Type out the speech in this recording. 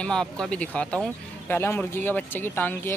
मैं आपको अभी दिखाता हूँ। पहले मुर्गी के बच्चे की टांग की।